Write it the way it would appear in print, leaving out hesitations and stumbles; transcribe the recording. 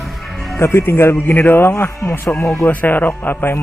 Tapi tinggal begini doang ah, mosok mau gue serok, apa yang